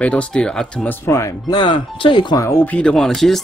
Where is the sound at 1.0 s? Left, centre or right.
Left.